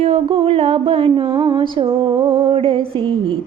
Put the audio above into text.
ગુલાબનો છોડ.